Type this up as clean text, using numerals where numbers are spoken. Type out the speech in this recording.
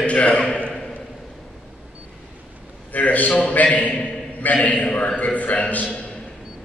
There are so many, many of our good friends.